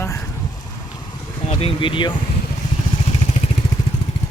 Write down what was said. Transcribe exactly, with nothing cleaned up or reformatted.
Ang ating video.